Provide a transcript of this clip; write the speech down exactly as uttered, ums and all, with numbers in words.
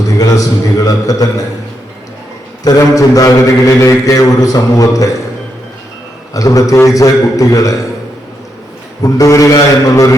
സ്തുതികള്, സ്തുതികളൊക്കെ തന്നെ ഇത്തരം ചിന്താഗതികളിലേക്ക് ഒരു സമൂഹത്തെ, അത് പ്രത്യേകിച്ച് കുട്ടികളെ കൊണ്ടുവരിക എന്നുള്ളൊരു.